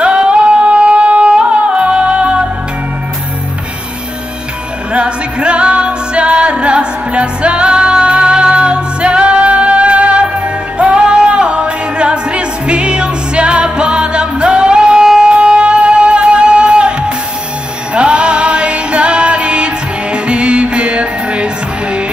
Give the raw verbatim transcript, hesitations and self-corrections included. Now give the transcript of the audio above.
Разыгрался, расплясался, ой, разрезвился подо мной. Ай, налетели ветры злые.